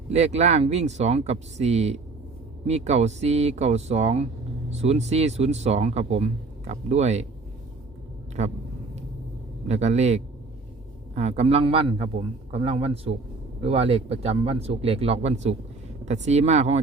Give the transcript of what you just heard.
เลขล่างวิ่ง2กับ4มี94 92 04 02ครับผมกลับด้วย ครับ แล้วก็เลข กำลังวันครับผมกำลังวันศุกร์หรือว่าเลขประจำวันศุกร์เลขหลอกวันศุกร์แต่ซีมาของ